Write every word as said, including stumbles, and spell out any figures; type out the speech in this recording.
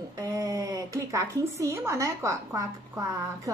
é, clicar aqui em cima, né, com a, com a, com a